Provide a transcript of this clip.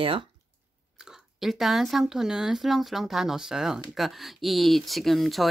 일단 상토는 슬렁슬렁 다 넣었어요. 그러니까 이 지금 저.